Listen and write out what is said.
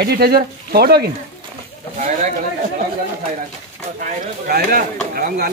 Photo की।